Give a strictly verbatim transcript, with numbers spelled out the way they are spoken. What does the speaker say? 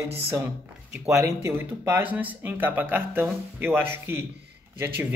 Edição de quarenta e oito páginas em capa cartão. Eu acho que já tive.